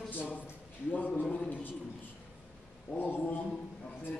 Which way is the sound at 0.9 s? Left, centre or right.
Left.